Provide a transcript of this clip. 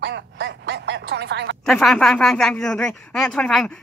25, 5, 5, 5, 3, 25.